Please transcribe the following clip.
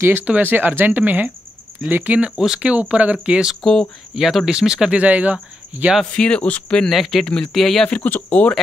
Case तो वैसे urgent में है, लेकिन उसके ऊपर अगर केस को या तो डिसमिस कर दिया जाएगा या फिर उस पर नेक्स्ट डेट मिलती है या फिर कुछ और।